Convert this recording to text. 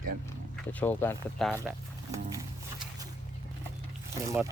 จะโชว์การสตาร์ทแล้ว นี่มอ